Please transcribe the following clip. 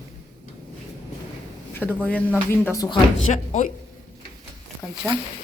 Przedwojenna winda, słuchajcie. Oj, czekajcie.